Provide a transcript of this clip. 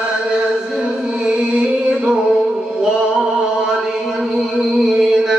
يزيد الظالمين.